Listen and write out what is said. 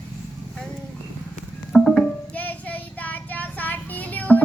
देशहिताच्या साठी लिहून.